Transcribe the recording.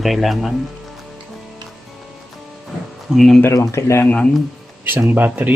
Kailangan. Ang number 1 kailangan, isang battery.